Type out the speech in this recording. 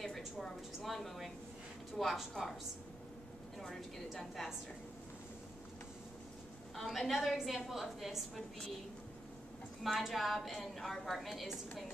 Favorite chore, which is lawn mowing, to wash cars in order to get it done faster. Another example of this would be my job in our apartment is to clean the